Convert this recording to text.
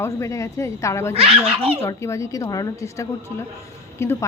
বেড়ে গেছে, যে তারাবাজি দিয়ে এখন চরকিবাজিকে ধরানোর চেষ্টা করছিল, কিন্তু।